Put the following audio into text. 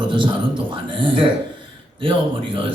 사는 동안에 네. 내 어머니가.